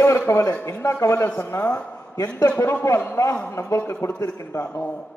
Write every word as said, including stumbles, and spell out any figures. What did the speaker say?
ஒரு கவலை. என்ன கவலை சொன்னா, எந்த பொறுப்பு அல்லாஹ் நம்மளுக்கு கொடுத்திருக்கின்றானோ.